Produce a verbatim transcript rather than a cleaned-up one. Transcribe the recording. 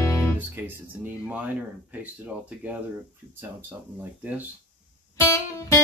In this case, it's an E minor, and paste it all together. It should sound something like this.